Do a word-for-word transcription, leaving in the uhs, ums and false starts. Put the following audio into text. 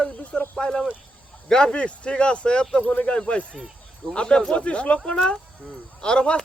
বিচার পাইলাম গ্রাফিক্স, ঠিক আছে, এতক্ষণে আমি পাইছি। আপনি পঁচিশ লক্ষ না আরো পাঁচ।